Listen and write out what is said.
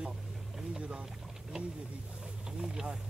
26、27、28。